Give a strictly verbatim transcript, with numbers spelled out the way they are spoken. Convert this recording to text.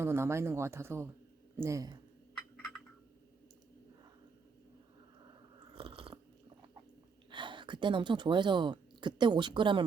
정도 남아있는 것 같아서 네. 그때는 엄청 좋아해서 그때 오십 그램을.